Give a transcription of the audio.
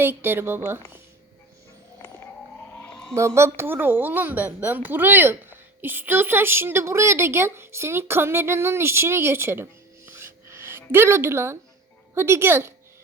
Fake'leri baba. Baba pro oğlum ben. Ben proyum. İstiyorsan şimdi buraya da gel. Senin kameranın içine geçerim. Gel hadi lan. Hadi gel.